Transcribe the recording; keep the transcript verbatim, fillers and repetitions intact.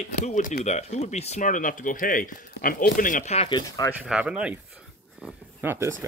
Who would do that? Who would be smart enough to go, hey, I'm opening a package, I should have a knife? Not this guy.